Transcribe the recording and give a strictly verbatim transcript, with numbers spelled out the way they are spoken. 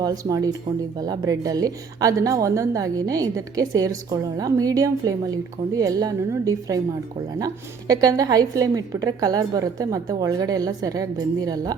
Balls ಮಾಡಿ ಇಟ್ಕೊಂಡಿದ್ವಲ್ಲ ಬ್ರೆಡ್ಡಲ್ಲಿ, ಅದನ್ನು ಒಂದೊಂದಾಗಿಯೇ ಇದಕ್ಕೆ ಸೇರಿಸ್ಕೊಳ್ಳೋಣ. ಮೀಡಿಯಮ್ ಫ್ಲೇಮಲ್ಲಿ ಇಟ್ಕೊಂಡು ಎಲ್ಲನೂ ಡೀಪ್ ಫ್ರೈ ಮಾಡ್ಕೊಳ್ಳೋಣ. ಯಾಕಂದರೆ ಹೈ ಫ್ಲೇಮ್ ಇಟ್ಬಿಟ್ರೆ ಕಲರ್ ಬರುತ್ತೆ ಮತ್ತು ಒಳಗಡೆ ಎಲ್ಲ ಸರಿಯಾಗಿ ಬೆಂದಿರಲ್ಲ.